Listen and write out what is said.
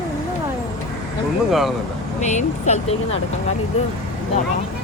ഒന്നും കാണുന്നില്ല. മെയിൻ സ്ഥലത്തേക്ക് നടക്കാം, കാരണം ഇത്.